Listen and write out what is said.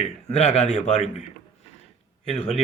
இந்திரா காந்தியை பாருங்கள் என்று சொல்லி.